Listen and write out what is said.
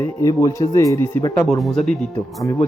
এ বলছে যে রিসিভারটা বড়মুজা দিয়ে দিত। আমি।